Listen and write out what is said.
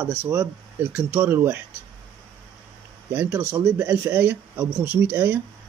ده ثواب القنطار الواحد. يعني أنت لو صليت ب1000 آية أو ب500 آية.